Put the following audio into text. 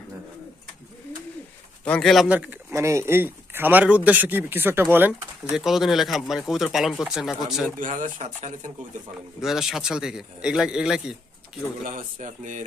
তো আঙ্কেল, আপনার মানে এই খামারের উদ্দেশ্যে কি কিছু একটা বলেন যে কতদিন হলে মানে কবুতর পালন করছেন না করছেন? আমি 2007 সালে থেকে কবুতর পালন করি। 2007 সাল থেকে। এগুলা কি কি কবুতর? এগুলা হচ্ছে আপনি।